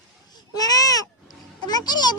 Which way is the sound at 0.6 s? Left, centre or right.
Left.